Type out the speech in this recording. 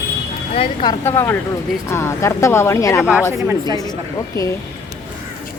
അതായത് കറുത്ത വാവാണ് കേട്ടോ ഉദ്ദേശിച്ചത്. ആ, കറുത്ത വാവാണ് ഞാൻ അമാവാസി ഉദ്ദേശിച്ചത്. ഓക്കെ.